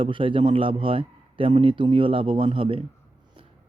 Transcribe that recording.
ব্যবসায় যেমন লাভ হয়, তেমনি তুমিও লাভবান হবে।